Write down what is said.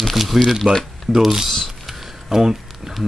Completed, but those I won't.